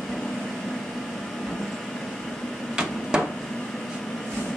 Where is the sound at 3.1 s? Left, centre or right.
Centre.